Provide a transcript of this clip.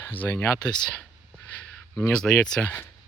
Зайнятися. Мені здається,